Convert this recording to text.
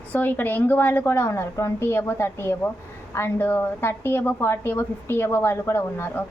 So ఇక్కడ young వాళ్ళు కూడా ఉన్నారు, 20 above, 30 above and 30 above, 40 above, 50 above వాళ్ళు కూడా ఉన్నారు.